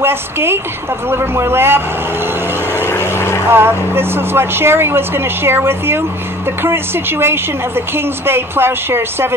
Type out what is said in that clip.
West Gate of the Livermore Lab. This is what Sherry was going to share with you. The current situation of the Kings Bay Plowshare 7.